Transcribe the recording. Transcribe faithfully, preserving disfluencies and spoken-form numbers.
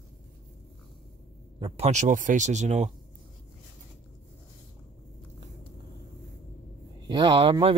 Their punchable faces, you know. Yeah, I might.